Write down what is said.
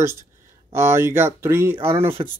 First, you got three, I don't know if it's